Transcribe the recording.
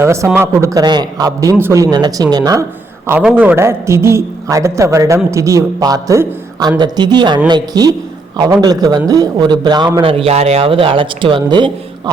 இலவசமாக கொடுக்குறேன் அப்படின்னு சொல்லி நினச்சிங்கன்னா அவங்களோட திதி அடுத்த வருடம் திதி பார்த்து அந்த திதி அன்னைக்கு அவங்களுக்கு வந்து ஒரு பிராமணர் யாரையாவது அழைச்சிட்டு வந்து.